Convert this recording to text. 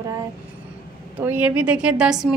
रहा है। तो ये भी देखिए 10 मिनट।